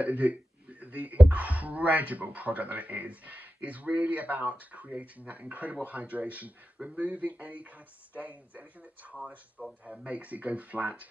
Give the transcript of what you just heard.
The incredible product that it is, is really about creating that incredible hydration, removing any kind of stains, anything that tarnishes blonde hair, makes it go flat.